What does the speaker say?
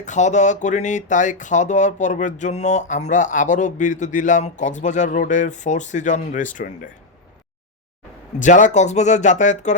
খাওয়া দাওয়া করিনি, তাই খাওয়া দাওয়ার পর্বের জন্য আমরা আবারও বিরতি দিলাম কক্সবাজার রোডের ফোর সিজন রেস্টুরেন্টে। যারা কক্সবাজার যাতায়াত করে।